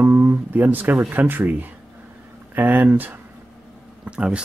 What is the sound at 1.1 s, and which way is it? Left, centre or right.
Speech, right.